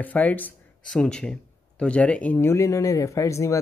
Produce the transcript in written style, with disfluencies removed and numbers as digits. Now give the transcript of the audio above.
રેફાઇડ્સ શું છે? તો જ્યારે ઇન્યુલિન અને રેફાઇડ્સની વાત